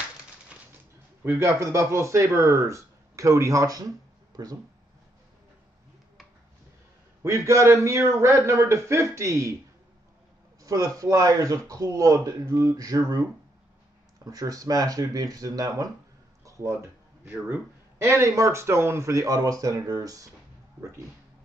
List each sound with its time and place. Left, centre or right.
1.2 s a man's voice: right
7.2 s a man's voice: right
10.6 s speech: right
14.2 s speech: right
16.4 s a sound: right
17.9 s a man's voice: right